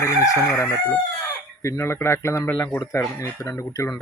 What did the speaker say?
മിച്ചമെന്ന് പറയാൻ പറ്റുള്ളൂ. പിന്നുള്ള കിടാക്കളെ നമ്മളെല്ലാം കൊടുത്തായിരുന്നു. ഇനിയിപ്പോൾ രണ്ട് കുട്ടികളുണ്ട്.